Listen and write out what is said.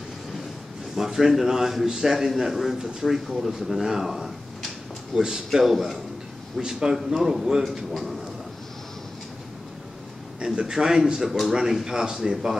My friend and I, who sat in that room for 3/4 of an hour, were spellbound. We spoke not a word to one another. And the trains that were running past nearby